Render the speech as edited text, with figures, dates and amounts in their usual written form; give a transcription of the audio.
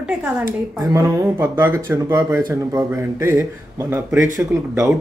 ఒకటే కాదండి. మనము పద్దాక చెన్నుపాపాయ చెన్నుపాపాయ అంటే మన ప్రేక్షకులకు డౌట్.